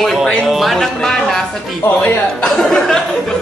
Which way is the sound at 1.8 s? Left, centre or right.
Left.